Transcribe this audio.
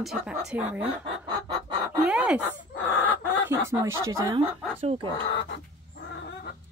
Antibacterial. Yes. Keeps moisture down. It's all good.